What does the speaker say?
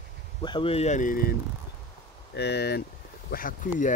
Waxa weeyaan waxaa ku.